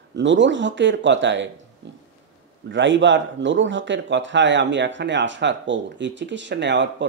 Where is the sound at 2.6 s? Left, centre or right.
Right.